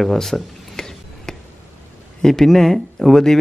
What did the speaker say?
Reverse. ഈ പിന്നെ ഉപദ്വീപിൽ.